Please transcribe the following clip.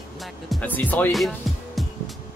And see saw it in.